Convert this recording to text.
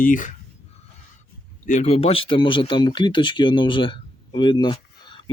Їх. Як ви бачите, може, там у кліточці воно вже видно.